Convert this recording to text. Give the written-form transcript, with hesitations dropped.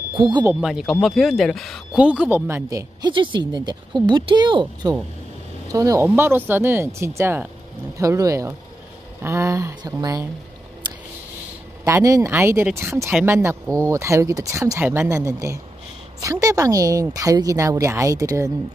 고급 엄마니까 엄마 표현대로 고급 엄마인데 해줄 수 있는데 못해요. 저는 엄마로서는 진짜 별로예요. 아, 정말. 나는 아이들을 참 잘 만났고 다육이도 참 잘 만났는데 상대방인 다육이나 우리 아이들은.